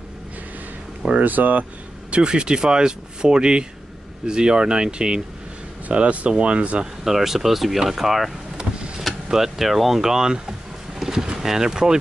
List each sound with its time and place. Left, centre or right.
1.2 s speech: right
2.0 s speech: right
5.9 s speech: right
7.1 s speech: centre
8.5 s power windows: centre
9.3 s speech: centre
11.0 s a sound: centre
11.3 s speech: centre